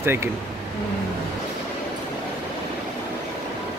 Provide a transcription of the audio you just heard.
Taken.